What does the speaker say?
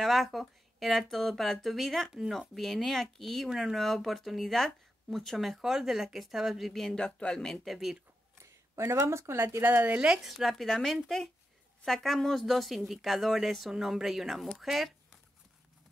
Trabajo era todo para tu vida. No, viene aquí una nueva oportunidad mucho mejor de la que estabas viviendo actualmente, Virgo. Bueno, vamos con la tirada del ex rápidamente. Sacamos dos indicadores, un hombre y una mujer.